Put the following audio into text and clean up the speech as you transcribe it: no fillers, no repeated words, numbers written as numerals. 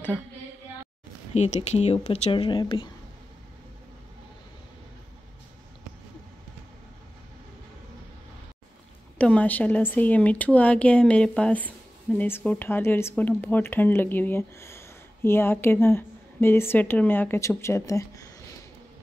था। ये देखें, ये ऊपर चढ़ रहा है अभी। तो माशाल्लाह से ये मिट्ठू आ गया है मेरे पास। मैंने इसको उठा लिया और इसको ना बहुत ठंड लगी हुई है। ये आके ना मेरे स्वेटर में आके छुप जाता है।